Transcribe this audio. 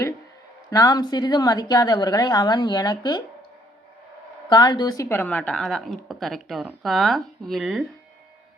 நாம் சிறிதும் மதிக்காதவர்களை அவன் எனக்கு கால் தூசி பெறமாட்டான். அதான் இப்போ கரெக்டாக வரும். கா இல்.